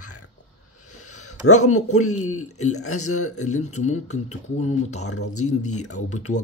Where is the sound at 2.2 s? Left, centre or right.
Left.